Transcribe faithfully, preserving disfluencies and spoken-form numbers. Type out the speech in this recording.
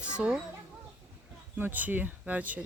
Вночі, ввечері.